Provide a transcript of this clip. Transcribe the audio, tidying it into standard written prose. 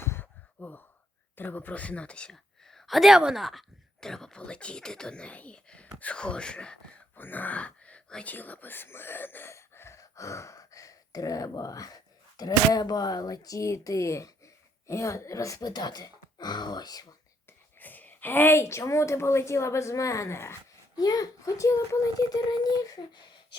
О, треба просинатися. А де вона? Треба полетіти до неї. Схоже, вона летіла без мене. Ах, треба летіти. Я розпитати. А ось вона. Гей, чому ти полетіла без мене? Я хотіла полетіти раніше.